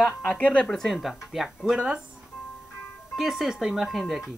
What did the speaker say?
¿A qué representa? ¿Te acuerdas? ¿Qué es esta imagen de aquí?